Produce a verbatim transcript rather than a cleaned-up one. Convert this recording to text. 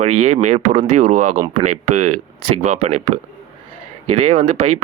வழியே மேற்பொருந்தி உருவாகும் பிணைப்பு சிக்மா பிணைப்பு. இதே வந்து பை.